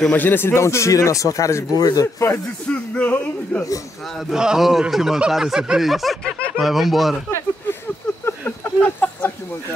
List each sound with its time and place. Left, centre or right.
0.0 s speech: left
1.8 s speech: left
2.7 s speech: centre
4.3 s speech: centre
8.3 s a sound: left